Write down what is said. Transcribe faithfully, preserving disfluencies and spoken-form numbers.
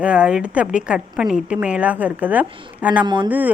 எடுத்து அப்படியே கட் பண்ணிவிட்டு மேலாக இருக்கிறத நம்ம வந்து.